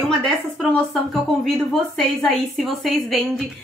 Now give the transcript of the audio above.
Uma dessas promoções que eu convido vocês aí, se vocês vendem